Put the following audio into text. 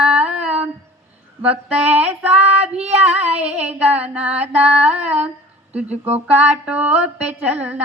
वक्त ऐसा भी आएगा नादां, तुझको कांटों पे चलना.